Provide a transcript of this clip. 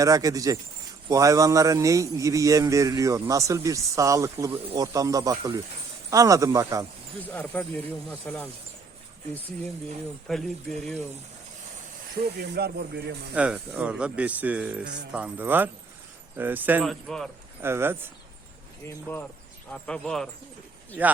Merak edecek. Bu hayvanlara ne gibi yem veriliyor? Nasıl bir sağlıklı ortamda bakılıyor? Anladım bakalım. Biz arpa veriyorum mesela. Besi yem veriyorum, pelit veriyorum. Çok yemler var veriyorum. Evet, orada besi standı var. Sen Ilaç var, evet. yem var, arpa var. Ya.